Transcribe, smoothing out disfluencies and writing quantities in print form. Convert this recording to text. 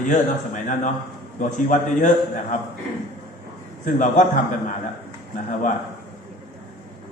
เยอะเนาะสมัยนั้นเนาะตัวชี้วัดเยอะๆนะครับ ซึ่งเราก็ทำกันมาแล้วนะครับว่า